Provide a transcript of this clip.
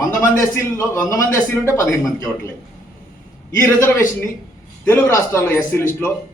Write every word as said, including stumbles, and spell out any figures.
వంద మంది ఎస్సీలు వంద మంది ఎస్సీలు ఉంటే పదిహేను మందికి ఇవ్వట్లేదు. ఈ రిజర్వేషన్ని తెలుగు రాష్ట్రాల్లో ఎస్సీ లిస్టులో.